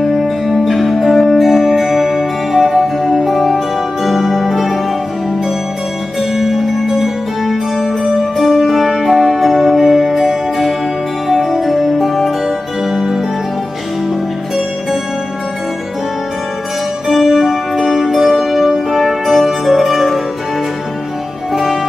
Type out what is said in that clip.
(no speech)